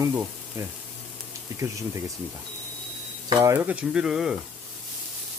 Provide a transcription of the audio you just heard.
정도, 예, 익혀주시면 되겠습니다. 자, 이렇게 준비를.